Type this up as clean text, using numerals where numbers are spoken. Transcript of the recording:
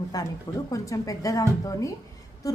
ఇప్పుడు కొంచెం పెద్దదాంతో.